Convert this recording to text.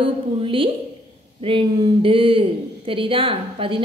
2 தெரியுதா?